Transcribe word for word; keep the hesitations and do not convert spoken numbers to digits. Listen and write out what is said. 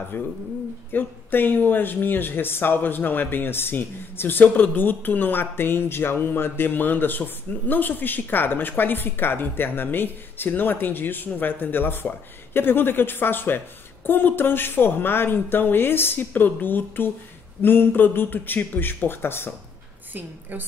Eu tenho as minhas ressalvas, não é bem assim. Se o seu produto não atende a uma demanda sof- não sofisticada, mas qualificada internamente, se ele não atende isso, não vai atender lá fora. E a pergunta que eu te faço é: como transformar então esse produto num produto tipo exportação? Sim, eu